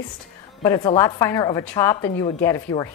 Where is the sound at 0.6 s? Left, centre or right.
Centre.